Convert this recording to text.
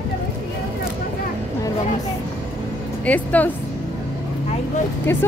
A ver, vamos. Estos. ¿Qué son?